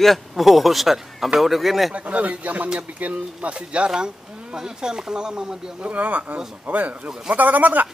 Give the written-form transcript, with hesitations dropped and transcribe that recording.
Iya, buset, sampai udah gini. Dari zamannya bikin masih jarang, masih saya kenal lama sama dia. Lu kenal lama? Apa ya? Juga. Mau tahu tomat nggak?